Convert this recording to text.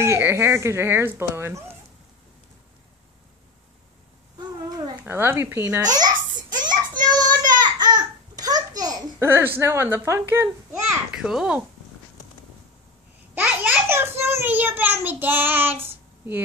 Get your hair because your hair's blowing. I love you, Peanut. It looks snow on the pumpkin. There's snow on the pumpkin? Yeah. Cool. That's snow on you, Bambi, Dad.